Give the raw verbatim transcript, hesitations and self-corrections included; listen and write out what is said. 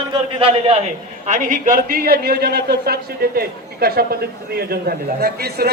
गर्दी झालेली आहे आणि ही गर्दी या नियोजनाचं साक्ष देते की कशा पद्धतीचं नियोजन झालेलं आहे. नक्की.